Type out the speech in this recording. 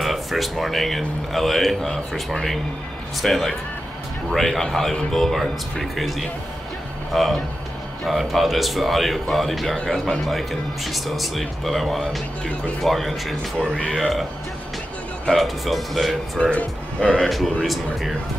First morning in LA, first morning staying like right on Hollywood Boulevard. It's pretty crazy. I apologize for the audio quality. Bianca has my mic and she's still asleep, but I want to do a quick vlog entry before we head out to film today for our actual reason we're here.